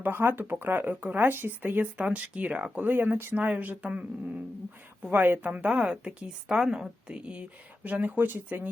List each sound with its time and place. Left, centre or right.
0.0 s speech: right
2.8 s speech: right
5.1 s a woman's voice: right; by 6.9 s centre
7.1 s speech: centre